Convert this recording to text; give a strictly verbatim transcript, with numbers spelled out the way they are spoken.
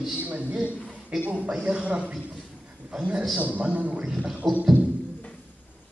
Sê maar nee, ek wil baie graag weet, wanneer is 'n man nou regtig oud?